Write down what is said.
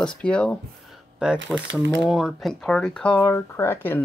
SPL, back with some more Pink Party Car Kraken.